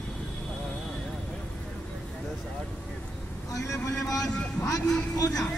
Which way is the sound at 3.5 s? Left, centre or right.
Left.